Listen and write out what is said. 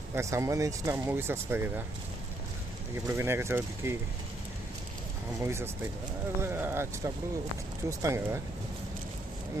దానికి సంబంధించిన మూవీస్ వస్తాయి కదా. ఇప్పుడు వినాయక చవితికి మూవీస్ వస్తాయి కదా, వచ్చేటప్పుడు చూస్తాం కదా.